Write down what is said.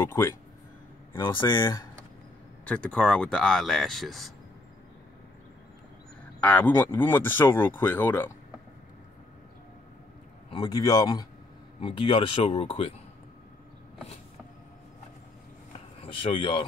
Real quick. You know what I'm saying? Check the car out with the eyelashes. All right, we want the show real quick. Hold up. I'm gonna give y'all the show real quick. I'm gonna show y'all.